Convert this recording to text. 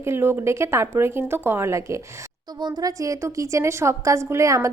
লোক ডেকে তারপরে কিন্তু করা লাগে। তো বন্ধুরা, যেহেতু কিচেনের সব কাজগুলোই আমাদের